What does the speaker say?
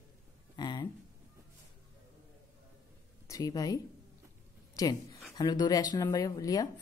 and 3/10। हम लोग दो रैशनल नंबर लिया।